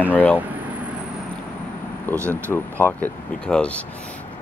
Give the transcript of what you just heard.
Handrail goes into a pocket because